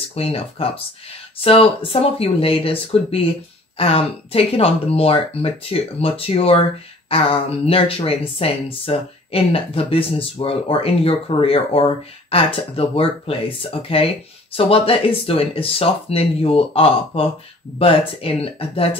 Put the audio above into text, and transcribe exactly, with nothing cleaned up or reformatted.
Queen of Cups. So some of you ladies could be um, taking on the more mature, mature um, nurturing sense uh, in the business world or in your career or at the workplace. Okay. So what that is doing is softening you up, but in that.